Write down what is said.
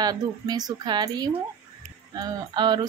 धूप में सुखा रही हूँ। और।